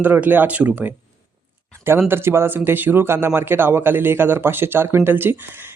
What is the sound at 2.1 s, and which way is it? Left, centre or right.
Speech, right.